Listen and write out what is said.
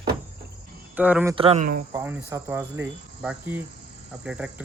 तर मित्रांनो, 6:45 वाजले. बाकी आपल्या ट्रॅक्टर.